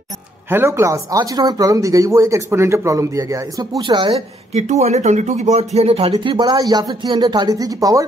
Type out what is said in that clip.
Hello class, आज की जो हमें प्रॉब्लम दी गई वो एक एक्सपोनेंशियल प्रॉब्लम दिया गया है। इसमें पूछ रहा है कि 222 की पावर 333 बड़ा है या फिर 333 की पावर।